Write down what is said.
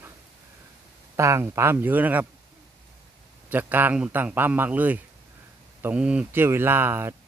ต่างปาล์มเยอะนะครับ จะกลางมันต่างปาล์มมากเลย ต้องเสียเวลา